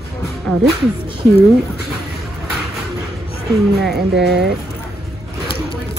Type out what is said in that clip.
Oh, this is cute. Steve Madden bag.